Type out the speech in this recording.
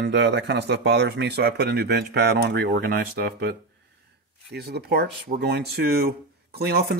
And that kind of stuff bothers me, so I put a new bench pad on, reorganize stuff. But these are the parts we're going to clean off in